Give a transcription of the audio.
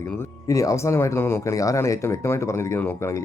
ഇനി അവസാനമായിട്ട് നമ്മൾ നോക്കുകയാണെങ്കിൽ ആരാണ് ഏറ്റവും വ്യക്തമായിട്ട് പറഞ്ഞിരിക്കുന്നത് നോക്കുകയാണെങ്കിൽ.